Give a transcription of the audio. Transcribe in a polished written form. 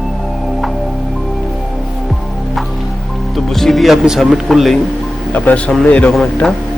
তো বসিয়ে দিয়ে আপনি সাবমিট করলেই আপনার সামনে এরকম একটা